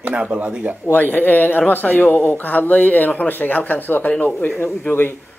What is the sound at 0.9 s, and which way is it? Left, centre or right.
Speech, left.